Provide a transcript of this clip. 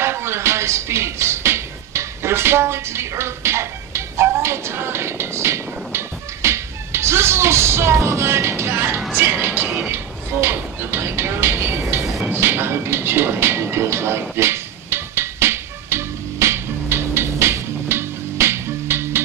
Traveling at high speeds and are falling to the earth at all times. So this little song I've got dedicated for the micrometeorites. I hope you enjoy it. It goes like this.